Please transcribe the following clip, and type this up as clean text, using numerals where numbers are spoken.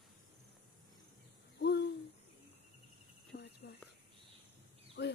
মাছ মাছ।